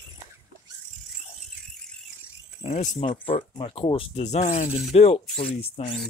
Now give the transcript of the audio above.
And this is my course designed and built for these things.